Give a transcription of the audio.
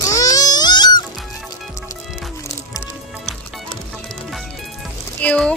You.